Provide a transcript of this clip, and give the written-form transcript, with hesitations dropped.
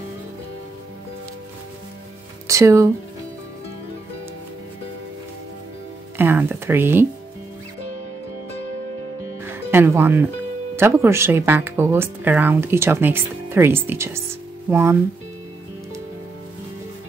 2 and 3, and 1 double crochet back post around each of next 3 stitches. 1,